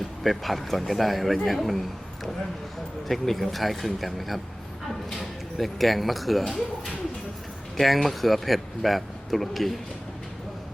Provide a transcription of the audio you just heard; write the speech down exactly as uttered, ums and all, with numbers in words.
ไปผัดก่อนก็ได้อะไรเงี้ยมัน เทคนิคมันคล้ายคลึงกันนะครับ เรียกแกงมะเขือ แกงมะเขือเผ็ดแบบตุรกี